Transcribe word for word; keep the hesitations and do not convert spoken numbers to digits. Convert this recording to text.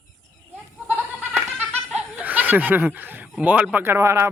બોલ પકડવાળા.